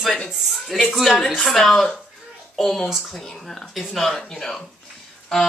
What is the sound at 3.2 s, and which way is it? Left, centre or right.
Speech, centre.